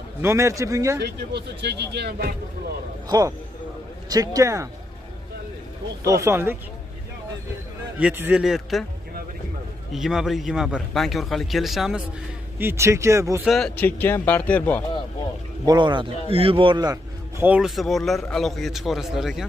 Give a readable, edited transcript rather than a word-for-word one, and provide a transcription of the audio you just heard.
Nomerchi bunga? Cheki bo'lsa, chekiga ham barter qilaveradi. Xo'p. Chekka ham 90lik 757 21 21 bank orqali kelishamiz. И cheki bo'lsa, chekka ham barter bor. Ha, bor. Bo'laveradi. Uyi borlar, hovlisi borlar aloqaga chiqaverasizlar ekan.